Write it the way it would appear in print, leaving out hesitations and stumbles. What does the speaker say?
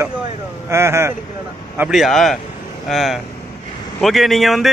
அப்படியா? ஆ ஓகே. நீங்கள் வந்து